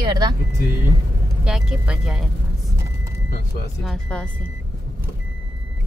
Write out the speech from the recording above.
¿Verdad? Sí. Ya aquí pues ya es más fácil. Más fácil.